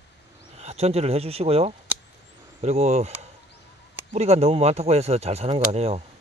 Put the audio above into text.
전지를 해주시고요. 그리고 뿌리가 너무 많다고 해서 잘 사는 거 아니에요.